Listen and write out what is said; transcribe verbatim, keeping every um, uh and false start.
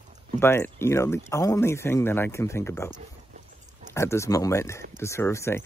But, you know, the only thing that I can think about at this moment to sort of say,